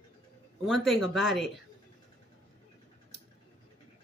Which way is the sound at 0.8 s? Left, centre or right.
Centre.